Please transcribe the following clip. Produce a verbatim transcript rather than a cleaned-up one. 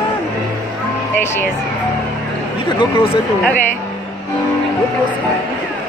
There she is. You can go closer if you want. Okay. Go closer.